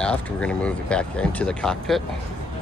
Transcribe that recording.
Aft, we're going to move it back into the cockpit.